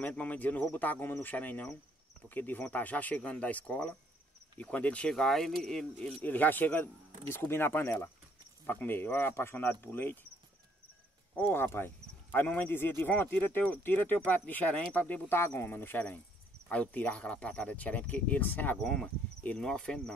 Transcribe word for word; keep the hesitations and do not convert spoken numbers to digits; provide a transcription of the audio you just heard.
Mamãe dizia, eu não vou botar a goma no xerém não, porque Divon tá já chegando da escola. E quando ele chegar, ele, ele, ele, ele já chega descobrindo a panela para comer. Eu era apaixonado por leite. Ô, rapaz. Aí mamãe dizia, Divon, tira teu, tira teu prato de xerém para poder botar a goma no xerém. Aí eu tirava aquela pratada de xerém, porque ele sem a goma, ele não ofende não.